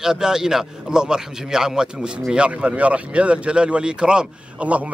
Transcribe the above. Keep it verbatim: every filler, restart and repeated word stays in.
آبائنا. اللهم ارحم جميع أموات المسلمين يا رحمن يا رحيم يا ذا الجلال والإكرام. اللهم.